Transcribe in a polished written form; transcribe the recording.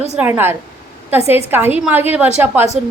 राहणार. तसेच काही मागील वर्षापासून.